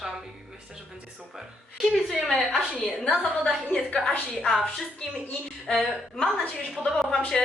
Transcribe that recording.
I myślę, że będzie super. Kibicujemy Asi na zawodach i nie tylko Asi, a wszystkim i mam nadzieję, że podobał Wam się.